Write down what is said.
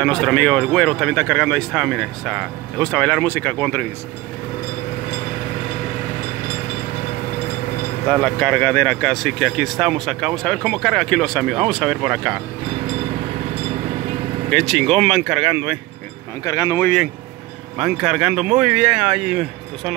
Nuestro amigo el güero también está cargando, ahí está, mire, está. Le gusta bailar música country. Está la cargadera acá, así que aquí estamos acá. Vamos a ver cómo carga aquí los amigos. Vamos a ver por acá. Qué chingón van cargando, Van cargando muy bien. Van cargando muy bien ahí. Estos son